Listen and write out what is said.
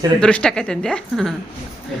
ದೃಷ್ಟ ಆಕೈತಂದೆ.